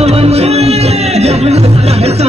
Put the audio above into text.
जब लगता है।